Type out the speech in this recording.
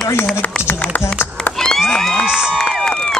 Are you having? Did you like that? Isn't that nice?